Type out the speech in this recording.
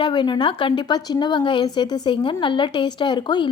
வேணும்னா கண்டிப்பாக சின்ன வெங்காயம் சேர்த்து செய்யுங்க, நல்லா டேஸ்ட்டாக இருக்கும்.